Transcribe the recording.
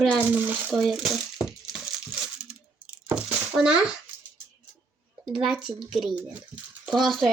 Реальному стоїть. Вона 20 гривень. Вона стоїть.